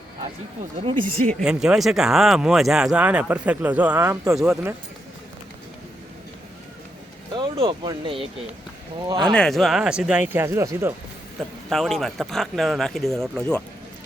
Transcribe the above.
આ શીખવું જરૂરી છે. એમ કહેવાય છે કે હા મોજ, હા જો આને પરફેક્ટ લો, જો આમ તો જુઓ તમે. તવડો પણ નહીં એકે. અને જો આ સીધો અહીંથી આ સીધો સીધો તાવડીમાં તફાક નાખી દીધો રોટલો, જુઓ.